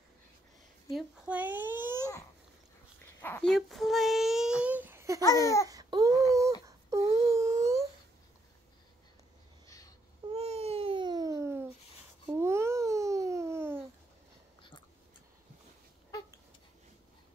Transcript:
You play? You play? Ooh, ooh. Woo. Woo.